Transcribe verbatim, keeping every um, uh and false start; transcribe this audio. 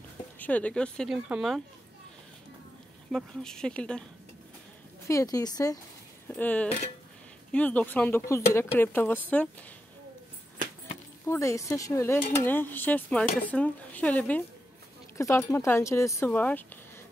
Şöyle de göstereyim hemen. Bakın şu şekilde. Fiyatı ise e, yüz doksan dokuz lira krep tavası. Burada ise şöyle yine Chef markasının şöyle bir kızartma tenceresi var.